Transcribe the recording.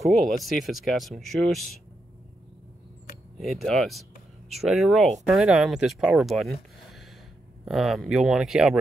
Cool, let's see if it's got some juice. It does. It's ready to roll. Turn it on with this power button. You'll want to calibrate.